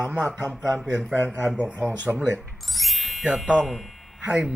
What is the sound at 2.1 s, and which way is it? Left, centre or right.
Speech, centre.